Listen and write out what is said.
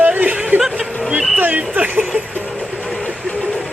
İptal iptal.